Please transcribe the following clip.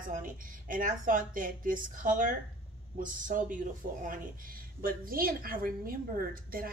On it, and I thought that this color was so beautiful on it. But then I remembered that I